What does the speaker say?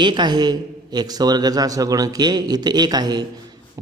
1 आहे. एक्स वर्गाचा सहगुणक के इथे 1 आहे.